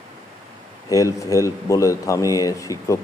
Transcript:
Help help বলে থামিয়ে শিক্ষক।